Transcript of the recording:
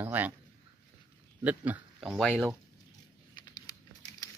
Các bạn, đít nè, còn quay luôn.